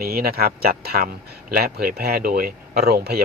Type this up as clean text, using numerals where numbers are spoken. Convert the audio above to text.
นี้นะครับจัดทำและเผยแพร่โดยโรงพยา